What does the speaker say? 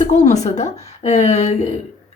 Olmasa da.